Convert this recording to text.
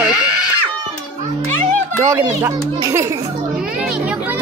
Dog in the duck.